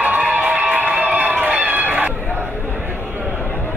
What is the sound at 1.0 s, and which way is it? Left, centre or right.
Run, right.